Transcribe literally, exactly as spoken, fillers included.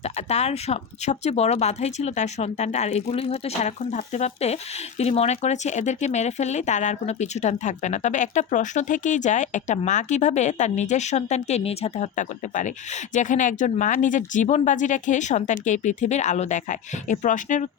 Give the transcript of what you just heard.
তার সবচেয়ে বড় বাধাই ছিল তার সন্তানটা। আর এগুলোই হয়তো সারাক্ষণ ভাবতে ভাবতে তিনি মনে করেছে এদেরকে মেরে ফেললেই তার আর কোনো পিছুটান থাকবে না। তবে একটা প্রশ্ন থেকেই যায়, একটা মা কিভাবে তার নিজের সন্তানকে নিজ হাতে হত্যা করতে পারে, যেখানে একজন মা নিজের জীবন বাজি রেখে সন্তানকে এই পৃথিবীর আলো দেখায়। এই প্রশ্নের।